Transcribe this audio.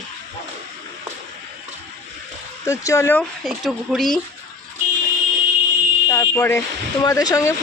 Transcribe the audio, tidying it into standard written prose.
তো চলো একটু ঘুরি, তারপরে তোমাদের সঙ্গে।